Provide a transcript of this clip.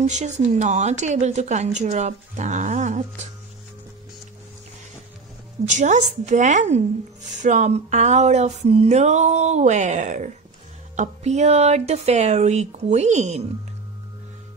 She's not able to conjure up that. Just then, from out of nowhere, appeared the Fairy Queen.